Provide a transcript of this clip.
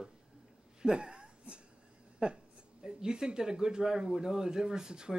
You think that a good driver would know the difference between